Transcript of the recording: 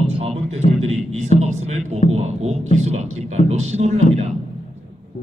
좌문 대졸들이 이상 없음을 보고하고 기수가 깃발로 신호를 합니다.